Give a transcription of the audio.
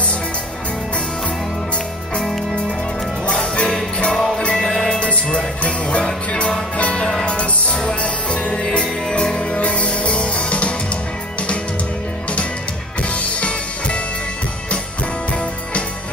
Like being called a nervous wreck and working up another sweat for you.